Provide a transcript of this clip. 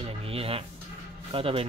อย่างนี้ฮะ ก็จะเป็น